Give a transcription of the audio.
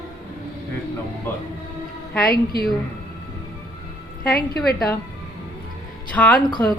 एक number. Thank you, thank you बेटा. छान.